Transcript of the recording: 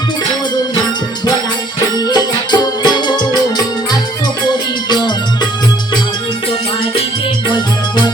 করুণা বলার খেয়ে আছো গো, হাস্য পরিজন মারিবে বলার।